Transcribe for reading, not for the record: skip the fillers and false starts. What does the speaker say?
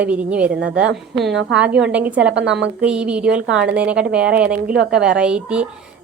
വിരിഞ്ഞ് വരുന്നത്. ഭാഗ്യമുണ്ടെങ്കിൽ ചിലപ്പം നമുക്ക് ഈ വീഡിയോയിൽ കാണുന്നതിനെക്കാട്ടി വേറെ ഏതെങ്കിലുമൊക്കെ വെറൈറ്റി.